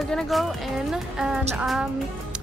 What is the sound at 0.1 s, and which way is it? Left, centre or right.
Speech, centre.